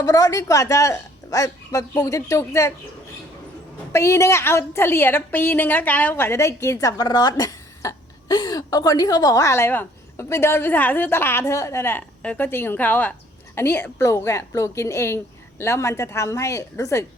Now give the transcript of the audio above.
บปะรดนี่กว่าจะ ปลูกจะจุกจะ ปีนึงอะเอาเฉลี่ยนะปีนึงแล้วกันกว่าจะได้กินสับปะรด เพราะคนที่เขาบอกว่าอะไรบ้างไปเดินไปหาซื้อตลาดเถอะนั่นแหละเออก็จริงของเขาอ่ะ อันนี้ปลูกอ่ะปลูกกินเอง แล้วมันจะทำให้รู้สึก